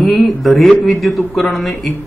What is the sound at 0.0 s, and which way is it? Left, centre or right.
A man's voice, centre.